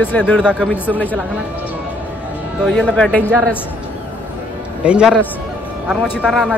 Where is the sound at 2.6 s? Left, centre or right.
Centre.